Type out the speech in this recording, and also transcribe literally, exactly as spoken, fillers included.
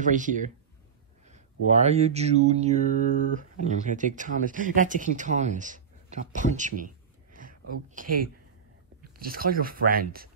Right here. Where are you, Junior? And I'm gonna take Thomas. You're not taking Thomas. Don't punch me. Okay. Just call your friend.